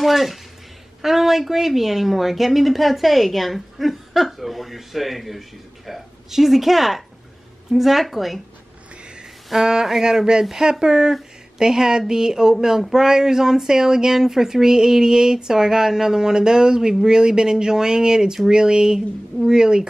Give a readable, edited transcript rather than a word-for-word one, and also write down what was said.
What? I don't like gravy anymore. Get me the pate again. So what you're saying is she's a cat. She's a cat. Exactly. I got a red pepper. They had the oat milk Breyers on sale again for $3.88, so I got another one of those. We've really been enjoying it. It's really, really